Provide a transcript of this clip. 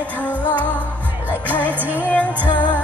ทะเลาะและเคยเถียงเธอ